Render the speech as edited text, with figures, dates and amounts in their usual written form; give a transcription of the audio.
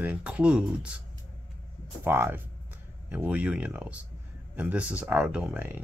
It includes 5, and we'll union those. And this is our domain.